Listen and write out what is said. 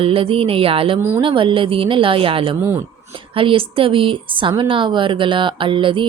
அல்லதீன யஅலமூன வல்லதீன லா யஅலமூன். ஹல் யஸ்தவி சமனாவார்களா? அல்லதீ.